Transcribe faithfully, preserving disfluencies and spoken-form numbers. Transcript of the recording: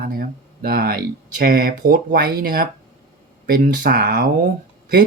นะครับ ได้แชร์โพสต์ไว้นะครับ เป็นสาวเพ